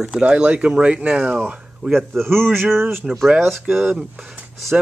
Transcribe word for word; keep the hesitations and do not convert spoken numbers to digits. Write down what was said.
That I like them right now. We got the Hoosiers, Nebraska,